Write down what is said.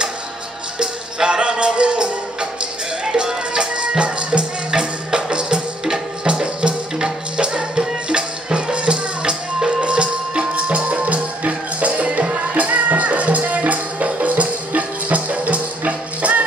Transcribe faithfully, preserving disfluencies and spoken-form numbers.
Saramago.